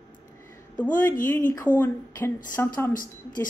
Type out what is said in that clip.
The word unicorn can sometimes